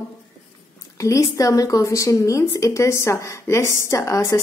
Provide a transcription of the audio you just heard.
Least thermal coefficient means it is less